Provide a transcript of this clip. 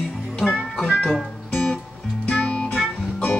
一言。